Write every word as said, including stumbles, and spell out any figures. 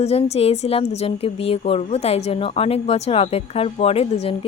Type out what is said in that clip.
দুজন চেয়েছিলাম দুজনকে বিয়ে করব, তাই জন্য অনেক বছর অপেক্ষার পরে দুজনকে।